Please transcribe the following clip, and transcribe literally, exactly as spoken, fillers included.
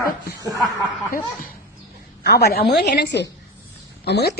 เอาบัดนี้เอามือเห็นจังสิ เอามือ